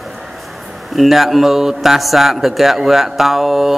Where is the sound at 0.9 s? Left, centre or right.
Centre.